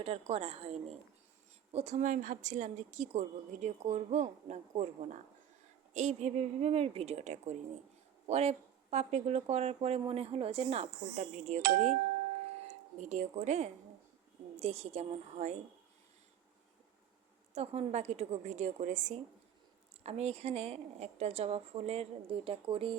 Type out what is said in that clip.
ভিডিওটা করা হয়নি। প্রথমে আমি ভাবছিলাম যে কি করব, ভিডিও করব না করব না, এই ভেবে ভেবে আমি ভিডিওটা করিনি। পরে পাপড়িগুলো করার পরে মনে হলো যে না, ফুলটা ভিডিও করি, ভিডিও করে দেখি কেমন হয়। তখন বাকিটুকু ভিডিও করেছি। আমি এখানে একটা জবা ফুলের দুইটা কড়ি।